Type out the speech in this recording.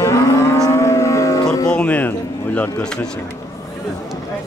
Торпогу менен уйларды көрсөңүзчү.